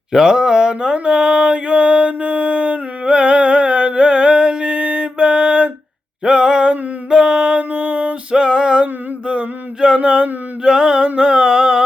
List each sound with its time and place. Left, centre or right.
0.1 s speech: centre
0.9 s mantra: right
6.2 s a sound: centre
7.7 s music: right
8.3 s music: right
10.0 s mantra: right
11.2 s music: right